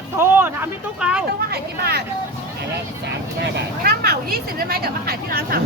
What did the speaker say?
โทรถามพี่ตุ๊กเอา ต้องมาขายกี่บาท 35 บาท ถ้าเหมา20ได้ไหมเดี๋ยวมาขายที่ร้าน